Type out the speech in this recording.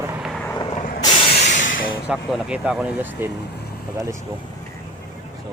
So sakto nakita ko ni Justin pag alis ko. So